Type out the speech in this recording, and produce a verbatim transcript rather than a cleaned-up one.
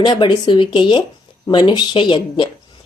ಉಣಬಡಿಸುವಿಕೆಯೇ ಮನುಷ್ಯ ಯಜ್ಞ.